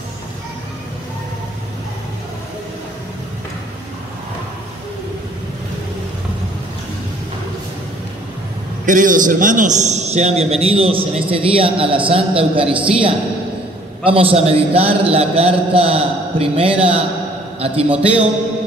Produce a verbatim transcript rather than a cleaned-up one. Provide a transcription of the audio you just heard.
Queridos hermanos, sean bienvenidos en este día a la Santa Eucaristía. Vamos a meditar la carta primera a Timoteo.